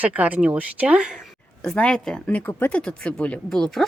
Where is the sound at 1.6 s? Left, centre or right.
Centre.